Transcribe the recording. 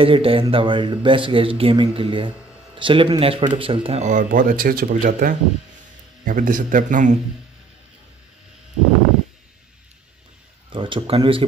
Gadget है in the world, best gadget gaming के लिए। तो चलिए अपने नेक्स्ट प्रोडक्ट चलते हैं और बहुत अच्छे से चिपक जाता है। यहाँ पे देख सकते हैं अपना मुँह, तो चिपकन भी इसकी।